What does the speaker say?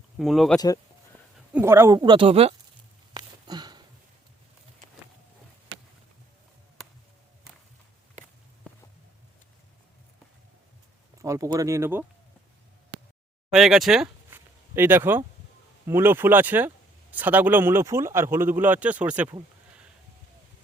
মূলো গাছের গোড়া উড়াতে হবে। অল্প করে নিয়ে নেব। হয়ে গেছে। এই দেখো মূলো ফুল আছে, সাদাগুলো মূলো ফুল আর হলুদগুলো হচ্ছে সর্ষে ফুল।